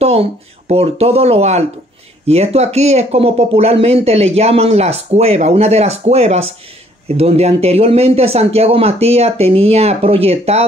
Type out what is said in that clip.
Por todo lo alto. Y esto aquí es como popularmente le llaman las cuevas, una de las cuevas donde anteriormente Santiago Matías tenía proyectado.